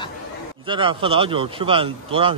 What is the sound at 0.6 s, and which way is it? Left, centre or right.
Speech, centre.